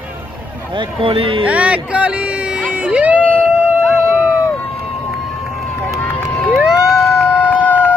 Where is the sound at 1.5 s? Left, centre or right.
Centre.